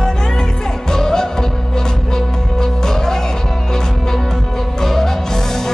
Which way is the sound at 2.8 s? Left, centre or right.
Centre.